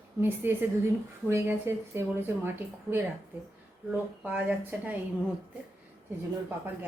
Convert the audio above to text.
মিস্ত্রি এসে দুদিন খুঁড়ে গেছে, সে বলেছে মাটি খুঁড়ে রাখতে, লোক পাওয়া যাচ্ছে না এই মুহূর্তে, সেই জন্য ওর পাপা।